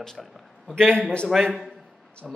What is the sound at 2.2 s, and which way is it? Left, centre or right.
Speech, centre.